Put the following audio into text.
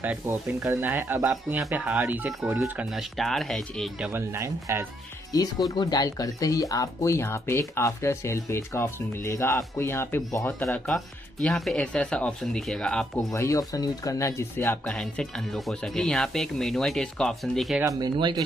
Pad को open करना है। अब आपको यहाँ पे hard reset code use करना है *#899#। इस कोड को डायल करते ही आपको यहाँ पे एक after sale page का ऑप्शन मिलेगा। आपको यहाँ पे बहुत तरह का यहाँ पे ऐसा ऐसा ऑप्शन दिखेगा, आपको वही ऑप्शन यूज करना है जिससे आपका हैंडसेट अनलॉक हो सके। यहाँ पे एक मैनुअल टेस्ट का ऑप्शन दिखेगा। Manual test.